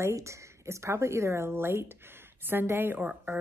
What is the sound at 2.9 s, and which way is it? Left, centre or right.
Speech, right.